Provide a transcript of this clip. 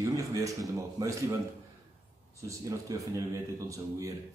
Hoe om jou geweer skoon te maak. Mostly want soos een of twee van julle weet, het ons 'n weird.